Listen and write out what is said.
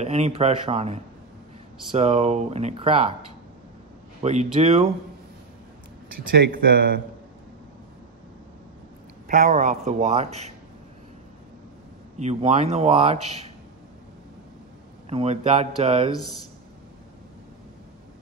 Any pressure on it. And it cracked. What you do to take the power off the watch, you wind the watch, and what that does